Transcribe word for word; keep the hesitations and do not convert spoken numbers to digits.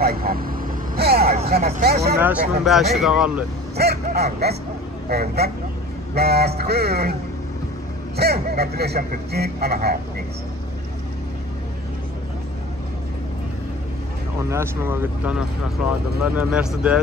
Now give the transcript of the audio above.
On beş müň beş ýüze galdy. Third and last, hold up. Last call. Sold. Congratulations, fifteen and a half. Next. On beş müňe gitdi ana. Mähri adamlar ne Mercedes.